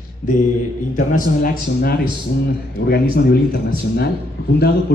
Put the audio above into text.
De International Action Art es un organismo a nivel internacional fundado por